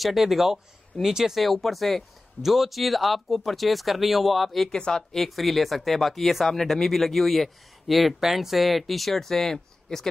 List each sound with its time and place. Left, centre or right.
0.0 s speech: centre
1.4 s speech: centre
4.6 s speech: centre
5.1 s speech: centre